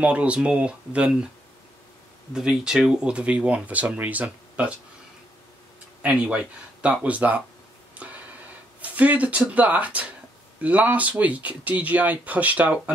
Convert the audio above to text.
Models more than the V2 or the V1 for some reason. But anyway, that was that. Further to that, last week DJI pushed out